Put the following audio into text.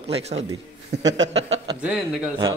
Like Saudi. زين قال.